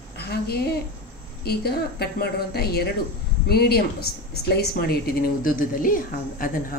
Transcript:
ಹಾಗೆಯೇ ಈಗ ಕಟ್ ಮಾಡಿರುವಂಥ 2 ಮೀಡಿಯಮ್ ಸ್ಲೈಸ್ ಮಾಡಿ ಇಟ್ಟಿದ್ದೀನಿ ಉದ್ದುದ್ದದಲ್ಲಿ, ಹಾಗೆ ಅದನ್ನು.